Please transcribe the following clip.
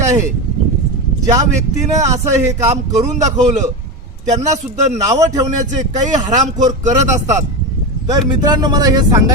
आहे. ज्या व्यक्तीनं असं हे काम करून दाखवलं त्यांना सुद्धा नावं ठेवण्याचे काही हरामखोर करत असतात. तर मित्रांनो, मला हे सांगायचं.